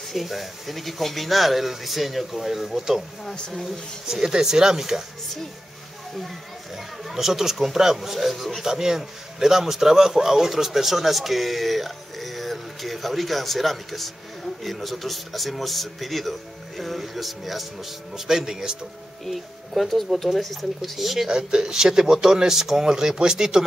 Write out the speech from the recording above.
Sí. Tiene que combinar el diseño con el botón. Ah, sí. Sí, esta es cerámica. Sí. Nosotros compramos, también le damos trabajo a otras personas que fabrican cerámicas. Y nosotros hacemos pedido y ellos nos venden esto. ¿Y cuántos botones están cosidos? Siete botones con el repuestito.